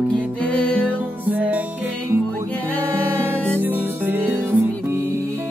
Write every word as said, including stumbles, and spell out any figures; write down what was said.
Porque Deus é quem conhece os seus limites.